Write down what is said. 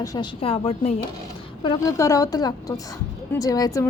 अशी काही आवड नाही आहे, पण आपलं करावं तर लागतोच जेवायचं.